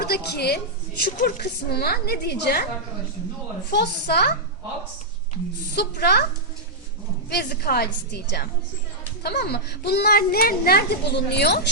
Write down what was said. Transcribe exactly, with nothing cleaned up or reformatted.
Buradaki çukur kısmıma ne diyeceğim? Fossa supra vesicalis diyeceğim. Tamam mı? Bunlar ner- nerede bulunuyor?